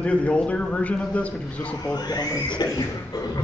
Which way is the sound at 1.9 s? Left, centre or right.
Left.